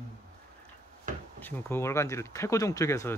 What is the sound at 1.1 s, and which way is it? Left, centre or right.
Wood, right.